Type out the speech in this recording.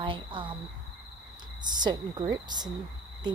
Certain groups and